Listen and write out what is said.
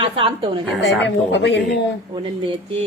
สามตัวนะ หา แต่แม่หมูเขาไปเห็นหมู โอ้นั่นเลยจี